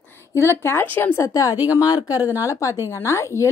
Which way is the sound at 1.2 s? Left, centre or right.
Left.